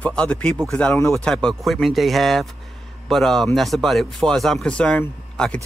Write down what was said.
For other people, because I don't know what type of equipment they have. But that's about it. As far as I'm concerned, I can